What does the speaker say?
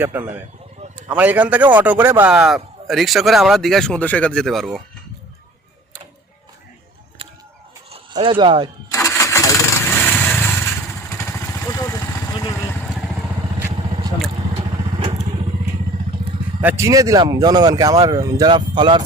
আপনার নামে। আমরা এখান থেকে অটো করে বা রিক্সা করে আমরা দীঘায় সমুদ্র সৈকতে যেতে পারবো। এই ভাই, না, চিনে দিলাম জনগণকে, আমার যারা ফলোয়ার্স।